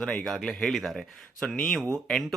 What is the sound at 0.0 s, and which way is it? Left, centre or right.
Speech, centre.